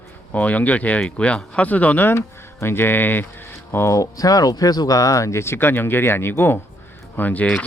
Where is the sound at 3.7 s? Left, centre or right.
Left; by 7.6 s centre.